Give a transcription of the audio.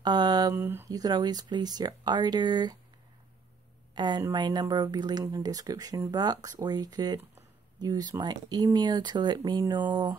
You could always place your order, and my number will be linked in the description box, or you could use my email to let me know.